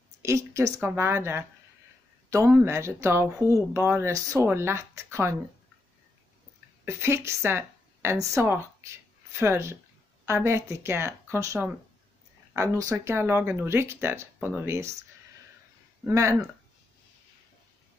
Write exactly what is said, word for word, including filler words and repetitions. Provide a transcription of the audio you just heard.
Ikke skal være dommer, da hun bare så lett kan fikse en sak for, jeg vet ikke, kanskje han. Nå skal ikke jeg lage noen rykter på noe vis, men.